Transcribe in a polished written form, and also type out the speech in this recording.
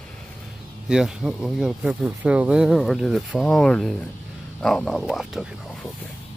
Yeah, oh, we got a pepper that fell there, or did it fall, or did it? Oh, no, the wife took it off. Okay.